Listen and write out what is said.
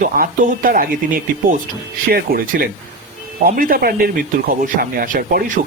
আত্মহত্যার আগে তিনি একটি পোস্ট শেয়ার করেছিলেন। অমৃতা পান্ডের মৃত্যুর খবর সামনে আসার পরই শোক।